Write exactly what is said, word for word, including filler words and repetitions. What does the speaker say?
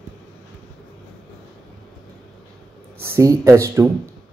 C H two.